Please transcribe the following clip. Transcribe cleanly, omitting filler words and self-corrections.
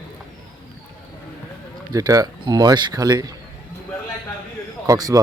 যেটা মহেশখালী, কক্সবাজার।